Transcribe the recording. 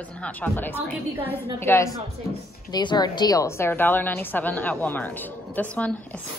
Hot chocolate ice cream. I'll give you guys an update on how it tastes. These are deals. They're $1.97 at Walmart. This one is